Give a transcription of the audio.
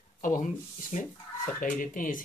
अब हम इसमें सप्लाई देते हैं।